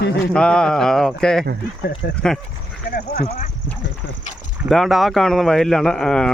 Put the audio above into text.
ആ ഓക്കെ. ഇതാണ്ട് ആ കാണുന്ന വയലിലാണ്.